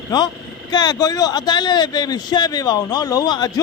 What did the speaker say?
နော်ကဲကိုကြီးတို့အတိုင်းလေးလေးပေးပြီး share ပေးပါအောင်နော်လုံးဝအကျ။